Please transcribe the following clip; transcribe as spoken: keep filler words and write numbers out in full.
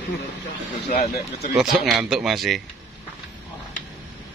Rodok ngantuk masih.